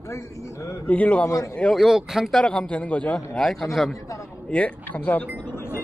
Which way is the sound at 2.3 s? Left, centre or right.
Centre.